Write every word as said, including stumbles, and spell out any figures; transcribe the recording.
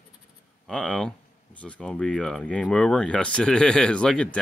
Uh-oh. Is this gonna be uh, game over? Yes, it is. Look at that.